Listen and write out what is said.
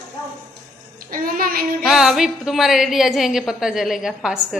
और मम्मा, मैं हाँ, अभी तुम्हारे रेडी आ जाएंगे, पता चलेगा फास्ट।